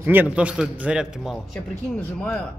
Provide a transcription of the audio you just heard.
Не, ну потому что зарядки мало. Сейчас, прикинь, нажимаю.